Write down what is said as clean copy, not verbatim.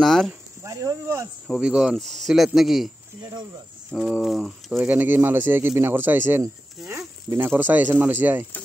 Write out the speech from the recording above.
আর? বাড়ি হবিগঞ্জ। হবিগঞ্জ, সিলেট নাকি? সিলেট হবিগঞ্জ। ও, তো এখানে কি মালয়েশিয়ায় কি বিনা খরচা আইছেন? হ্যাঁ? বিনা খরচা আইছেন মালয়েশিয়ায়?